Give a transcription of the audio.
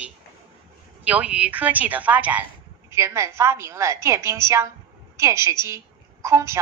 由于科技的发展，人们发明了电冰箱、电视机、空调。